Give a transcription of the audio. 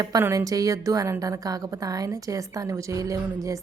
చెప్పను, నేను చెయ్యొద్దు అని అంటాను. కాకపోతే ఆయన చేస్తా, నువ్వు చేయలేవు, నువ్వు చేస్తా.